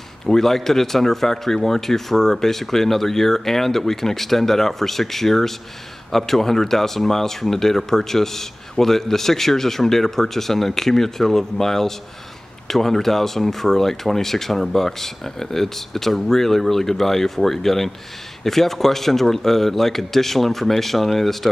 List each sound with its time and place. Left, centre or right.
0.3 s speech: centre